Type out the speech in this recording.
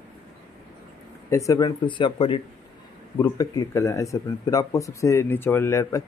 ऐसे फ्रेंड फिर से आपको एडिट ग्रुप पे क्लिक कर देना। ऐसे फ्रेंड फिर आपको सबसे नीचे वाले लेयर पर।